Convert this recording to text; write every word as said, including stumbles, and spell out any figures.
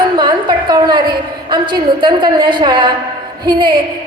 मान पटकावणारी आमची नूतन कन्या शाळा हिने.